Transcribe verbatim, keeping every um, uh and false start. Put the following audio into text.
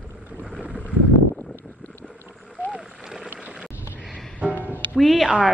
We are